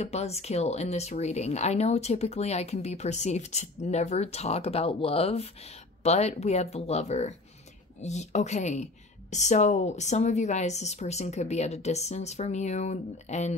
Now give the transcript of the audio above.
A buzzkill in this reading. I know typically I can be perceived to never talk about love, but we have the Lover. Okay, so some of you guys, this person could be at a distance from you, and